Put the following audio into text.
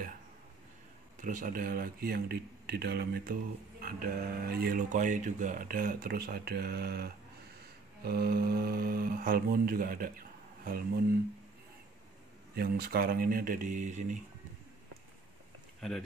Ya. Terus ada lagi yang di dalam itu ada yellow koi juga ada, terus ada halmon juga ada. Halmon yang sekarang ini ada di sini, ada.